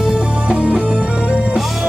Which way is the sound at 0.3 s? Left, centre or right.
Right.